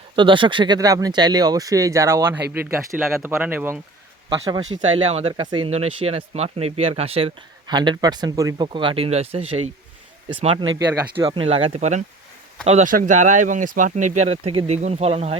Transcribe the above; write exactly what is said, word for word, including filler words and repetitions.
তো দর্শক, সেক্ষেত্রে আপনি চাইলে অবশ্যই এই যারা ওয়ান হাইব্রিড গাছটি লাগাতে পারেন এবং পাশাপাশি চাইলে আমাদের কাছে ইন্দোনেশিয়ান স্মার্ট নেপিয়ার ঘাসের হান্ড্রেড পার্সেন্ট পরিপক্ক কাটিং রয়েছে, সেই স্মার্ট নেপিয়ার গাছটিও আপনি লাগাতে পারেন। তবে দর্শক, যারা এবং স্মার্ট নেপিয়ারের থেকে দ্বিগুণ ফলন হয়।